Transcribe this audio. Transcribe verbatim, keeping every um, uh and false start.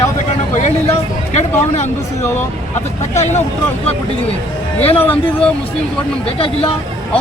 ಯಾವುದೇ ಕಾರಣಕ್ಕೂ ಹೇಳಿಲ್ಲ. ಕೆಟ್ಟ ಭಾವನೆ ಅನುಭವಿಸಿದವರು. ಅದಕ್ಕೆ ತಕ್ಕಾಗಿ ನಾವು ಉತ್ತರ ಉತ್ತರ ಕೊಟ್ಟಿದ್ದೀವಿ. ಏನೋ ಅಂದಿದ್ರು, ಮುಸ್ಲಿಮ್ಸ್ ಓಟ್ ನಮ್ಗೆ ಬೇಕಾಗಿಲ್ಲ.